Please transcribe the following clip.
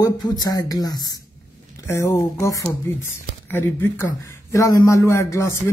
We put eyeglass. Oh, God forbid. I rebuke am. Erha mwẹ ma lo eyeglass.